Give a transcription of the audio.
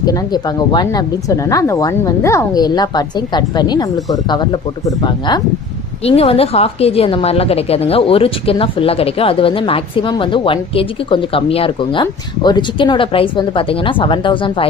சிக்கனான்னு கேட்பாங்க. 1 அப்படின்னு சொன்னோன்னா அந்த 1 வந்து அவங்க எல்லா பார்ட்ஸையும் கட் பண்ணி நம்மளுக்கு ஒரு கவரில் போட்டு கொடுப்பாங்க. இங்கே வந்து ஹாஃப் கேஜி அந்த மாதிரிலாம் கிடைக்காதுங்க. ஒரு சிக்கன் தான் ஃபுல்லாக கிடைக்கும். அது வந்து மேக்ஸிமம் வந்து 1 கேஜிக்கு கொஞ்சம் கம்மியாக இருக்குங்க. ஒரு சிக்கனோட ப்ரைஸ் வந்து பார்த்தீங்கன்னா 7500.